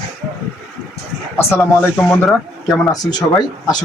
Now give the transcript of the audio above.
আসসালামু আলাইকুম বন্ধুরা, কেমন আছেন সবাই? আশা